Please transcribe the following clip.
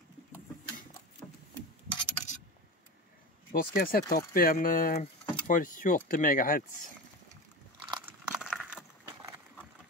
Nå skal jeg sette opp igjen for 28 megahertz.